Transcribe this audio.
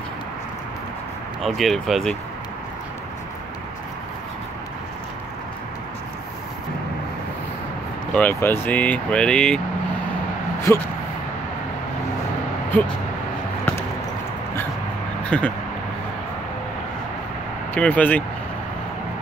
I'll get it, Fuzzy. All right, Fuzzy, ready? Come here, Fuzzy.